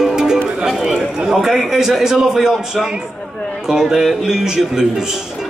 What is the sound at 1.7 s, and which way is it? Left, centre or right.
A man's voice, centre.